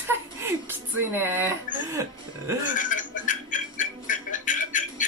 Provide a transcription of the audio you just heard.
きついね。